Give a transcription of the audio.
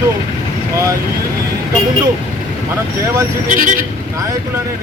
ఇక ముందు మనం చేయవలసింది నాయకులనే.